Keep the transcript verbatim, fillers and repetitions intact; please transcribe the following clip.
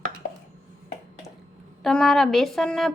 તમારા બેસનના.